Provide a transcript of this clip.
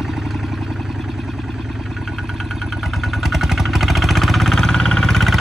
(no speech)